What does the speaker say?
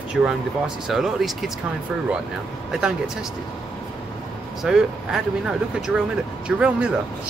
To your own devices. So a lot of these kids coming through right now, they don't get tested. So how do we know? Look at Jarrell Miller. Jarrell Miller